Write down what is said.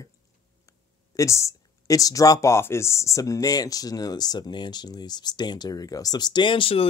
Its drop off is substantially.